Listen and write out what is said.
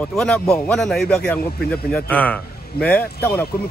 Wana bon, wana nayebaki yango mpenza mpenza te. Mais ntango nakomi.